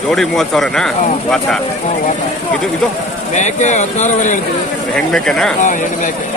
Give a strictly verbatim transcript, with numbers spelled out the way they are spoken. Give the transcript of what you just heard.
ಜೋಡಿ ಮೂವತ್ತು ಸಾವಿರನಾ? ವಾತ ಇದು ಇದು ಮೇಕೆ ಹದಿನಾರುವರೆ ಹೇಳ್ತೀವಿ. ಹೆಣ್ ಮೇಕೆನಾ? ಹಾ, ಹೆಣ್ಣು ಮೇಕೆ.